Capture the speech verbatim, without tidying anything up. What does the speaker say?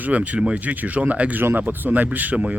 czyli moje dzieci, żona, ex-żona, bo to są najbliższe moje.